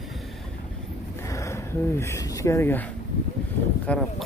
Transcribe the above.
Ichkariga qarab.